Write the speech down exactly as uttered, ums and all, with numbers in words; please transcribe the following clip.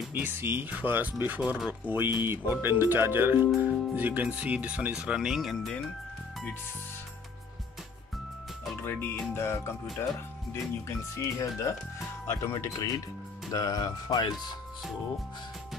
P C first before we put in the charger. As you can see, this one is running and then it's already in the computer. Then you can see here the automatic read the files. So.